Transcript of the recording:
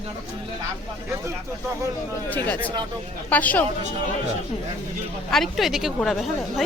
ঠিক আছে, 500। আর একটু এদিকে ঘোরাবে, হ্যাঁ ভাই।